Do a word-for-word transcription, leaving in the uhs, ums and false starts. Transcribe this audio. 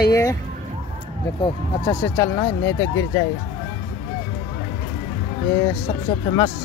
ये देखो अच्छा से चलना है, नहीं तो गिर जाएगा। ये सबसे फेमस।